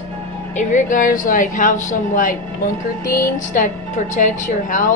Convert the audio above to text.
If you guys like have some like bunker things that protects your house.